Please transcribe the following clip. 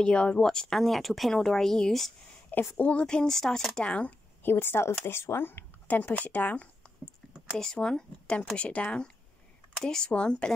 Video I watched and the actual pin order I used, if all the pins started down, he would start with this one, then push it down, this one, then push it down, this one, but then